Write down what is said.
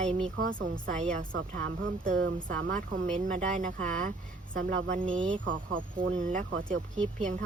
มีข้อสงสัยอยากสอบถามเพิ่มเติม สามารถคอมเมนต์มาได้นะคะสำหรับวันนี้ขอขอบคุณและขอจบคลิปเพียงเท่า